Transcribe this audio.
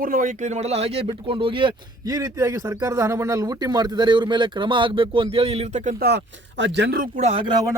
ಪೂರ್ಣವಾಗಿ ಕ್ಲೀನ್ ಮಾಡಲ್ಲ, ಹಾಗೆ ಬಿಟ್ಕೊಂಡು ಹೋಗಿ ಈ ರೀತಿಯಾಗಿ ಸರ್ಕಾರದ ಹಣವನ್ನು ಲೂಟಿ ಮಾಡ್ತಿದ್ದಾರೆ. ಇವ್ರ ಮೇಲೆ ಕ್ರಮ ಆಗಬೇಕು ಅಂತೇಳಿ ಇಲ್ಲಿರ್ತಕ್ಕಂಥ ಆ ಜನರು ಕೂಡ ಆಗ್ರಹವನ್ನು.